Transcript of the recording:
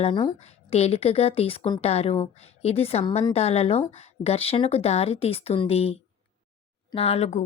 తేలికగా తీసుకుంటారు. ఇది సంబంధాలలో ఘర్షణకు దారితీస్తుంది. 4.